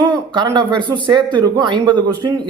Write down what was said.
Current அஃபேர்ஸும் சேர்த்து இருக்கும். 50 question.